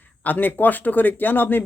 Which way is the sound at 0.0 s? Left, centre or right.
Left.